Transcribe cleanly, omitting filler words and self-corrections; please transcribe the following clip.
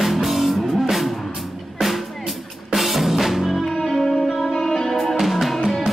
(no speech)